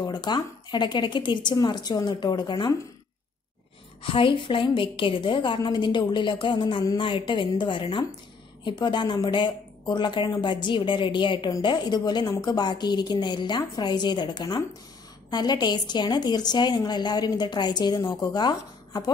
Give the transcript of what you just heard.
കൊടുക്കാം. ഇടയ്ക്കിടയ്ക്ക് തിരിച്ചും മറിച്ചും ഒന്ന് ഇട്ട് കൊടുക്കണം. ഹൈ ഫ്ലെയിം വെക്കരുത്, കാരണം ഇതിന്റെ ഉള്ളിലൊക്കെ ഒന്ന് നന്നായിട്ട് വെന്ത് വരണം. ഇപ്പോൾ ഇതാ നമ്മുടെ ഉരുളക്കിഴങ്ങ് ബജ്ജി ഇവിടെ റെഡി ആയിട്ടുണ്ട്. ഇതുപോലെ നമുക്ക് ബാക്കിയിരിക്കുന്ന എല്ലാം ഫ്രൈ ചെയ്തെടുക്കണം. നല്ല ടേസ്റ്റിയാണ്. തീർച്ചയായും നിങ്ങളെല്ലാവരും ഇത് ട്രൈ ചെയ്ത് നോക്കുക. അപ്പോൾ.